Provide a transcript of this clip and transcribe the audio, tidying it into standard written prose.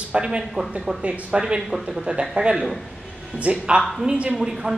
Experiment করতে করতে দেখা গেল যে আপনি যে মুড়িঘণ্ট।